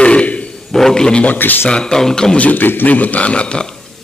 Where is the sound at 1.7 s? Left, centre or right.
Left.